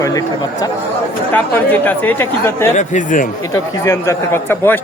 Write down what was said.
6 litre বাচ্চা। তারপরে যেটা আছে এটা কি জাতের? এটা ফ্রিজিয়ান। এটা ফিজিয়ান জাতের বাচ্চা। বয়স?